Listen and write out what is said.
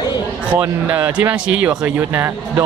คนที่แม่งชี้อยู่คือยุทธนะ